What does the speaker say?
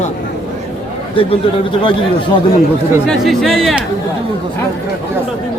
দেখবেন তো এটার ভিতরে কয় কেজি গোস্ত? 2 মণ গোস্ত।